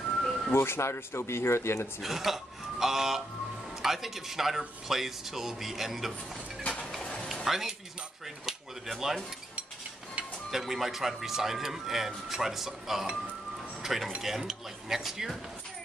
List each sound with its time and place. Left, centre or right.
0.2 s a sound: centre
0.5 s speech: left
2.0 s speech: centre
7.4 s speech: centre
8.5 s a sound: centre
10.5 s speech: centre